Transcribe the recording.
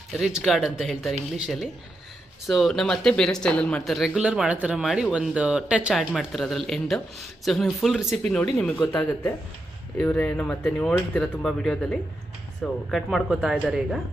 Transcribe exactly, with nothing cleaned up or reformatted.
Ridge guard ಅಂತ ಹೇಳ್ತಾರೆ ಇಂಗ್ಲೀಷಲ್ಲಿ. ಸೊ ನಮ್ಮ ಅತ್ತೆ ಬೇರೆ ಸ್ಟೈಲಲ್ಲಿ ಮಾಡ್ತಾರೆ. ರೆಗ್ಯುಲರ್ ಮಾಡೋ ಥರ ಮಾಡಿ ಒಂದು ಟಚ್ ಆ್ಯಡ್ ಮಾಡ್ತಾರೆ ಅದರಲ್ಲಿ ಎಂಡ್. ಸೊ ನೀವು ಫುಲ್ ರೆಸಿಪಿ ನೋಡಿ, ನಿಮಗೆ ಗೊತ್ತಾಗುತ್ತೆ. ಇವರೇ ನಮ್ಮ ಅತ್ತೆ, ನೀವು ನೋಡಿರ್ತೀರ ತುಂಬ ವಿಡಿಯೋದಲ್ಲಿ. ಸೊ ಕಟ್ ಮಾಡ್ಕೋತಾ ಇದ್ದಾರೆ ಈಗ.